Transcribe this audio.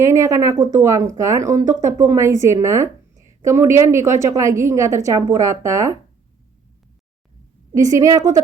Ini akan aku tuangkan untuk tepung maizena. Kemudian dikocok lagi hingga tercampur rata. Di sini aku